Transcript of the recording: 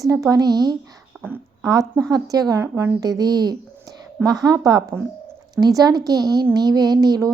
పని ఆత్మహత్య వంటిది. మహాపాపం. నిజానికి నీవే నీలో.